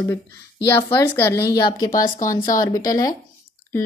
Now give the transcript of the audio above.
या फर्ज कर लें ये आपके पास कौन सा ऑर्बिटल है?